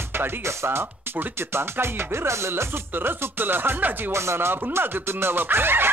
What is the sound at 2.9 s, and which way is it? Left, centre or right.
Music, right.